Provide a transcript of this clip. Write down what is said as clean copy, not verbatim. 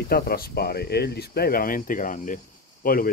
Traspare e il display è veramente grande. Poi lo vedete.